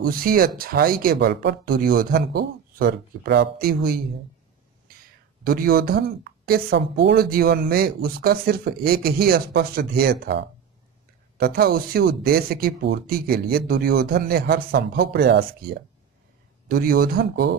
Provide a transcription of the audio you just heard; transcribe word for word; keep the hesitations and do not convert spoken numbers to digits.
उसी अच्छाई के बल पर दुर्योधन को स्वर्ग की प्राप्ति हुई है। दुर्योधन के संपूर्ण जीवन में उसका सिर्फ एक ही स्पष्ट ध्येय था तथा उसी उद्देश्य की पूर्ति के लिए दुर्योधन ने हर संभव प्रयास किया। दुर्योधन को।